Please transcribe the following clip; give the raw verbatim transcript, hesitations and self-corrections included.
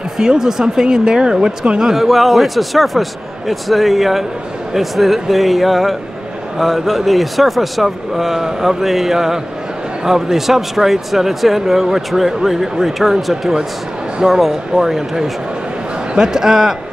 Fields or something in there? What's going on? Uh, well, Where- it's a surface. It's the uh, it's the the, uh, uh, the the surface of uh, of the uh, of the substrates that it's in, uh, which re- re- returns it to its normal orientation. But uh,